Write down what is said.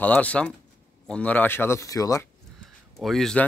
Kalarsam onları aşağıda tutuyorlar. O yüzden.